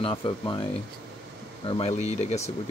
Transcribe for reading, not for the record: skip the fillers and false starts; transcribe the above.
Off of my lead, I guess it would